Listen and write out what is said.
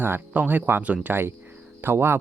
หาสน์ต้องให้ความสนใจ ทว่า